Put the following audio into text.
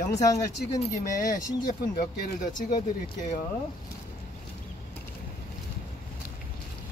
영상을 찍은 김에 신제품 몇 개를 더 찍어 드릴게요.